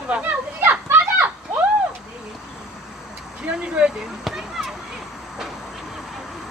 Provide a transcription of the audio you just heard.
아니야, 움직여! 빠져! 지연이 줘야지.